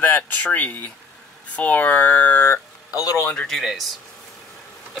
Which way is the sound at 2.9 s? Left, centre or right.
Left.